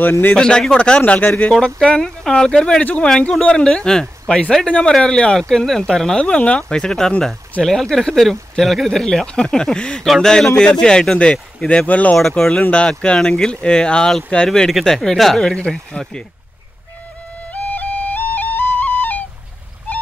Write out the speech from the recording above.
ഇത് ഉണ്ടാക്കി കൊടുക്കാറുണ്ട് ആൾക്കാർക്ക്? കൊടുക്കാൻ ആൾക്കാർ മേടിച്ച് വാങ്ങിക്കൊണ്ട് വരണ്ട്. പൈസ ആയിട്ട് ഞാൻ പറയാറില്ല, ആൾക്ക് തരണത് വാങ്ങാം. പൈസ കിട്ടാറുണ്ടോ? ചില ആൾക്കാരൊക്കെ തരും, ചില ആൾക്കാർ തരില്ല. എന്തായാലും തീർച്ചയായിട്ടും ഇതേപോലുള്ള ഓടക്കുഴൽ ഉണ്ടാക്കുകയാണെങ്കിൽ ആൾക്കാർ മേടിക്കട്ടെ. മേടിക്കട്ടെ. ഓക്കെ.